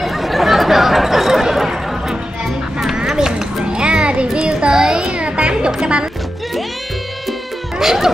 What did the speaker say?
Không được. Đó, bây giờ mình sẽ review tới 80 cái bánh.